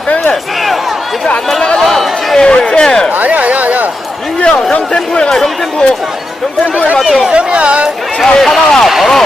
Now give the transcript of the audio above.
빼면 돼. 이제 안 날라가잖아. 그렇지. 아니야, 아니야, 아니야. 민규 형, 형 템포에 가, 형 템포. 형 템포에 맞춰. 2점이야. 자, 하나가 바로.